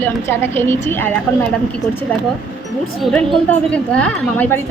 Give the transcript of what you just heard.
আমি চাটা খেয়ে নিচ্ছি। আর এখন ম্যাডাম কি করছে দেখো, গুড স্টুডেন্ট বলতে হবে কিন্তু, হ্যাঁ মামাই বাড়িতে।